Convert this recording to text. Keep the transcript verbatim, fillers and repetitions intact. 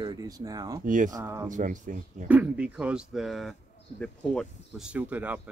It is now. Um, Yes, that's what I'm saying. Yeah. Because the the port was silted up.